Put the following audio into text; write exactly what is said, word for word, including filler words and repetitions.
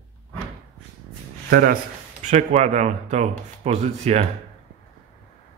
Teraz przekładam to w pozycję.